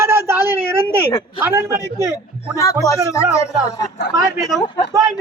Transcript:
சாலையில இருந்து அரண்மனைக்கு உன்னை கொண்டு வருவதும் அவர்தான். மார்பீதும்.